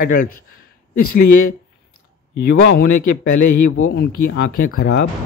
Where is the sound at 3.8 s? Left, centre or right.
Left.